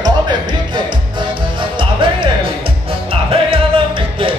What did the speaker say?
Rodevique. Lá vem ele, lá vem Alambique.